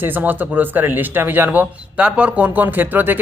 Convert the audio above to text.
সেই সমস্ত পুরস্কারের লিস্টটা আমি জানবো। তারপর কোন কোন ক্ষেত্র থেকে।